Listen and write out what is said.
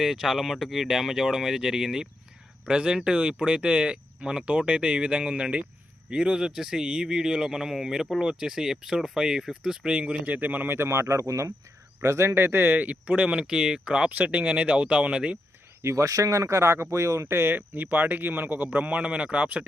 చాలా మట్టుకి డ్యామేజ్ అవ్వడం అయితే జరిగింది. ప్రజెంట్ ఇప్పుడైతే మన తోట అయితే ఈ విధంగా ఉందండి. ఈరోజు వచ్చేసి ఈ వీడియోలో మనము మిరపలో వచ్చేసి episode 5 fifth spraying గురించి అయితే మనమైతే మాట్లాడుకుందాం. ప్రజెంట్ అయితే ఇప్పుడే మనకి క్రాప్ సెట్టింగ్ అనేది అవుతా ఉన్నది. ఈ వర్షం కనుక రాకపోయి ఉంటే ఈ పాటికి మనకు ఒక బ్రహ్మాండమైన క్రాప్ సెట్టింగ్.